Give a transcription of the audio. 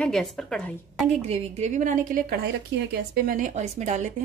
Gas पर कढ़ाई। आएंगे ग्रेवी। ग्रेवी बनाने के लिए कढ़ाई रखी है गैस पे मैंने और इसमें डाल लेते हैं।